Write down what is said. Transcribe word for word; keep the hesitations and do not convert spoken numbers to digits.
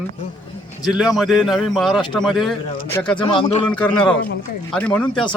जिल्ह्यामध्ये नवी महाराष्ट्रामध्ये चकाजाम आंदोलन करणार आहोत आणि म्हणून त्या.